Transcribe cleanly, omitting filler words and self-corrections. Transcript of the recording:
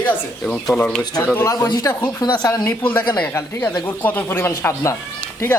ঠিক আছে। এবং তলার বৈশিষ্ট্যটা তোলার বৈশিষ্ট্য খুব সুন্দর স্যার, নিপুল দেখেন না খালি, ঠিক আছে, গরুর কত পরিমাণ স্বাদ না, ঠিক আছে।